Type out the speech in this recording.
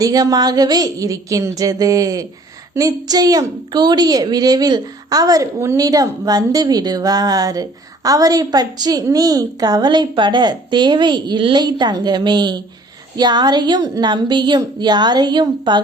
அதிகமாகவே இருக்கின்றது. நிச்சயம் கூடிய விரைவில் அவர் உன்னிடம் வந்து விடுவார். அவரை பற்றி நீ கவலைப்பட தேவை இல்லை தங்கமே. யாரையும் நம்பியும் யாரையும்.